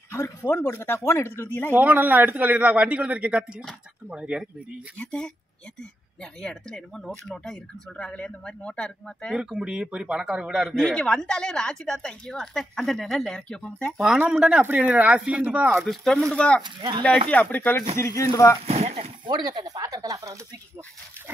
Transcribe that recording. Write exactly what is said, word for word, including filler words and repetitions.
அவருக்கு போன் போடுங்க தா. போன் எடுத்துட்டு வந்தீங்களா? போனெல்லாம் நான் எடுத்து கழிடுறா, வண்டி கொண்டு இருக்கேன். கத்தி சத்தம் போடாது, இறக்கி போயிடி. ஏத்த ஏத்த நிறைய இடத்துல என்னமோ நோட்டு நோட்டா இருக்குன்னு சொல்றாங்களே, அந்த மாதிரி நோட்டா இருக்குமா அத்தை? இருக்க முடியும், பெரிய பணக்கார வீடா இருக்கு. நீங்க வந்தாலே ராசி தாத்தா. ஐயோ அத்தை, அந்த நிழல்ல இறக்கி வைப்போம் அத்தை. பணம் தானே அப்படி ராசின்னு வா, அதிர்ஷ்டம்னு வா, இல்லாட்டி அப்படி கழட்டி சிரிக்கின்னு வா. ஏத்த போடுங்க அத்தை, அந்த பாத்திரத்தெல்லாம் அப்புறம் வந்து தூக்கிக்குவோம்.